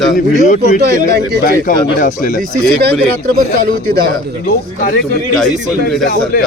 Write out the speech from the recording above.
त्यांनी video tweet केले, बँका उघड्या असलेल्या. एक डीसीसी बँक minute. रात्रभर चालू होती 10. तुम्ही काही पण वेड्यासारखं.